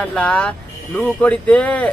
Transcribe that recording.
దాంట్లో నువ్వు కొడితే.